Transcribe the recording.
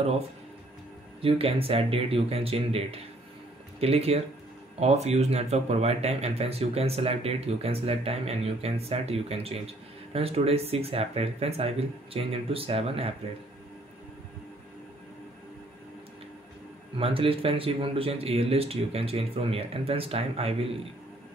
Off, you can set date, you can change date. Click here, off, use network, provide time, and friends, you can select date, you can select time, and you can set, you can change. Friends, today is 6 April. Friends, I will change into 7 April. Month list, friends, you want to change year list, you can change from here. And friends, time I will